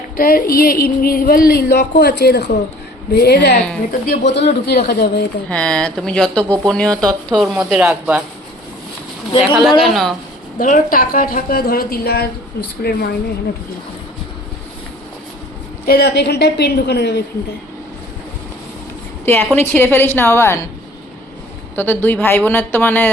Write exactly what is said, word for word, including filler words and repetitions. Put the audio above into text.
একটা ইয়ে ইনভিজিবল লকও আছে, দেখো, এ দেখ, ভেতর দিয়ে বোতলও ঢুকিয়ে রাখা যাবে এটা। হ্যাঁ, তুমি যত গোপনীয় তথ্য ওর মধ্যে রাখবা। দেখালা কেন? ধরো টাকা ঠাকা ধরো দিলা, স্কুলের মাইনে এখানে ঢুকিয়ে রাখা যাবে। এই দেখ, এখানটায় পেন ঢুকানো যাবে এখানটায়। তুই এখনই ছিঁড়ে ফেলিস না বাবান, তোদের দুই ভাই বোনের তো মানে।